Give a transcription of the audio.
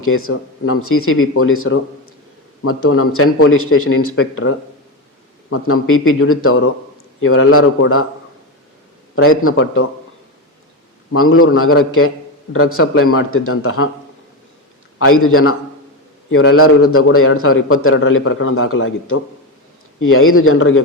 Case ನಮ್ಮ CCB ಪೊಲೀಸರು ಮತ್ತು ನಮ್ಮ ಸೆನ್ police station inspector ಮತ್ತು ನಮ್ಮ PP Judith ಅವರು, ಇವರೆಲ್ಲರೂ ಕೂಡ ಪ್ರಯತ್ನಪಟ್ಟು ಮಂಗಳೂರು ನಗರಕ್ಕೆ ಡ್ರಗ್ ಸಪ್ಲೈ ಮಾಡ್ತಿದ್ದಂತಹ ಐದು ಜನ, ಇವರೆಲ್ಲರ ವಿರುದ್ಧ ಕೂಡ 2022ರಲ್ಲಿ ಪ್ರಕರಣ ದಾಖಲಾಗಿತ್ತು. ಈ ಐದು ಜನರಿಗೆ.